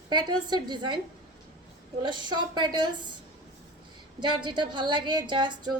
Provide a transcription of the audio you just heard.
প্যাটেলসের design, এগুলো সব petals. যার যেটা ভাল লাগে জাস্ট।